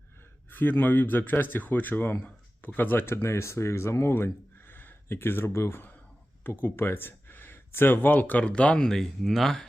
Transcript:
Фірма VIP Запчасті хоче вам показати одне із своїх замовлень, яке зробив покупець. Це вал карданний на